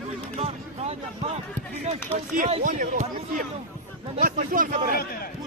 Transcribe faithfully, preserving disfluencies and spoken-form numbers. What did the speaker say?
Удар, Даня, Макс, вы мяч Максим, он игрок, Максим. Вас пошел забирай.